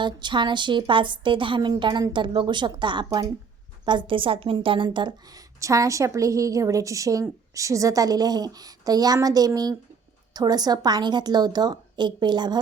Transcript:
छान अशी 5 ते 10 मिनटानंतर बघू शकता आपण, 5 ते 7 मिनटानंतर छान अशी आपली ही घेवड्याची शेंग शिजत आलेली आहे. तर यामध्ये मी थोडंसं पाणी घातलं होतं एक पेलाभर.